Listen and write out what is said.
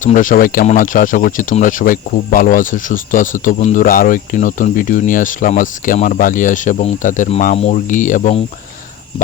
তোমরা সবাই কেমন আছো? আশা করছি তোমরা সবাই খুব ভালো আছো, সুস্থ আছো। তো বন্ধুরা, আরও একটি নতুন ভিডিও নিয়ে আসলাম আজকে আমার বালিয়াস এবং তাদের মা মুরগি এবং।